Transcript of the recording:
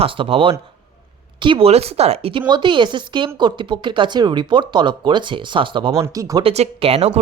স্বাস্থ্য ভবন। কি বলেছে তারা? ইতিমধ্যেই এসএসকেএম কর্তৃপক্ষের কাছে রিপোর্ট তলব করেছে স্বাস্থ্য ভবন। কি ঘটেছে, কেন?